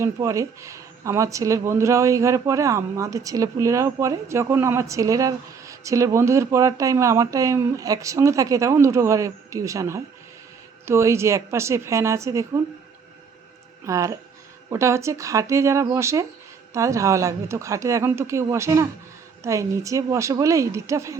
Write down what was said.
পড়ে। আমার ছেলের বন্ধুরাও এই ঘরে পড়ে, আমাদের ছেলেপুলেরাও পড়ে। যখন আমার ছেলের আর ছেলের বন্ধুদের পড়ার টাইম আমার টাইম একসঙ্গে থাকে, তখন দুটো ঘরে টিউশন হয়। তো এই যে একপাশে ফ্যান আছে দেখুন, আর ওটা হচ্ছে খাটে যারা বসে তাদের হাওয়া লাগবে। তো খাটে এখন তো কেউ বসে না, তাই নিচে বসে বলে এই দিকটা ফ্যান।